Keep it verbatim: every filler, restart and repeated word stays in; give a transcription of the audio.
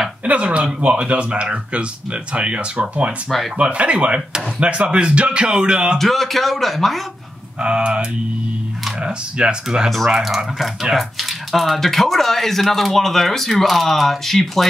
It doesn't really, well, it does matter because that's how you guys score points. Right. But anyway, next up is Dakota. Dakota. Am I up? Uh, yes. Yes, because I had the Raihan. Okay. Yeah. Okay. Uh, Dakota is another one of those who uh, she plays.